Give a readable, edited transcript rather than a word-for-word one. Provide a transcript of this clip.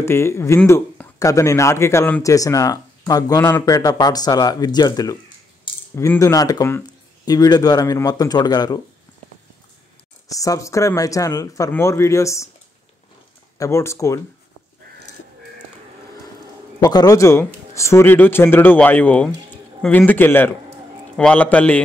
విందు కథని నాటకీకరణం చేసిన మా గోనన్నపేట పాఠశాల విద్యార్థులు. విందు నాటకం ఈ వీడియో ద్వారా మీరు మొత్తం చూడగలరు. Subscribe my channel for more videos about school. ఒకరోజు సూర్యుడు, చంద్రుడు, వాయువు విందుకెళ్ళారు. వాళ్ళ తల్లి.